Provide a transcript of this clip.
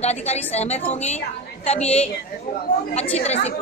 पदाधिकारी सहमत होंगे तब ये अच्छी तरह से।